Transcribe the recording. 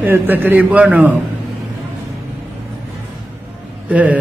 ایہہ تقریباً